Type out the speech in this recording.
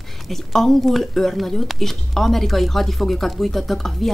Egy angol őrnagyot és amerikai hadifoglyokat bújtattak a.